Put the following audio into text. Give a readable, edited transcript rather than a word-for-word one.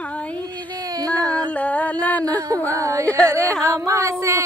रे ना ललनवा, अरे हमसे।